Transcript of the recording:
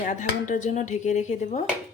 আধা ঘন্টার জন্য ঢেকে রেখে দেব।